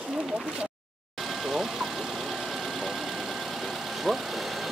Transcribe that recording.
Comment?